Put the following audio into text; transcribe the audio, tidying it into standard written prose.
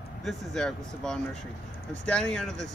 This is Eric with Savahl Nursery. I'm standing under this